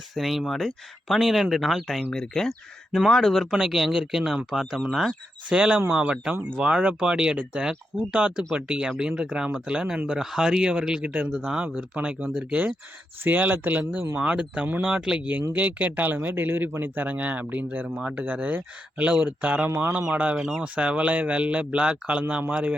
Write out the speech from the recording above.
சினை மாடு 12 நாள் டைம் இருக்குது. இந்த மாடு விற்பனைக்கு எங்கே இருக்குன்னு நாம் பார்த்தோம்னா, சேலம் மாவட்டம் வாழப்பாடி அடுத்த கூட்டாத்துப்பட்டி அப்படின்ற கிராமத்தில் நண்பர் ஹரி அவர்கள்கிட்ட இருந்து தான் விற்பனைக்கு வந்திருக்கு. சேலத்துலேருந்து மாடு தமிழ்நாட்டில் எங்கே கேட்டாலுமே டெலிவரி பண்ணி தரேங்க அப்படின்றாரு மாட்டுக்காரு. நல்ல ஒரு தரமான மாடாக வேணும், செவலை வெள்ளை பிளாக் கலந்தா மாதிரி.